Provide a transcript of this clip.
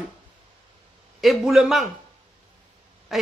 Éboulement.